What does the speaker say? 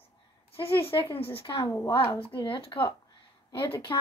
60 seconds is kind of a while. It's good. I have to count.